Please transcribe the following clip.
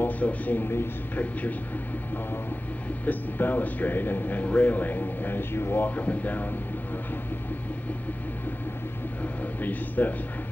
Also seen these pictures. This balustrade and railing as you walk up and down these steps.